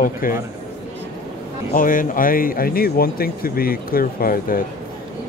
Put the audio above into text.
Okay. Oh, and I need one thing to be clarified that.